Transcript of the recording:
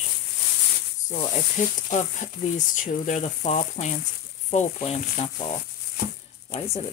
So I picked up these two. They're the fall plants, faux plants, not fall. Why is it a